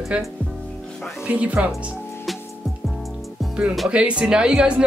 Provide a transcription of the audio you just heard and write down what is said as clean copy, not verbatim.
Okay? Fine. Pinky promise. Boom. Okay, so now you guys know.